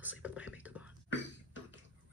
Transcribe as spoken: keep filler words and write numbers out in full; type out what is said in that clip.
Sleep with my makeup on.